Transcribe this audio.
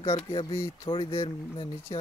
کر کے ابھی تھوڑی دیر میں نیچے۔